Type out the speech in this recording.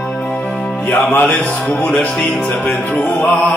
I-am ales cu bună știință pentru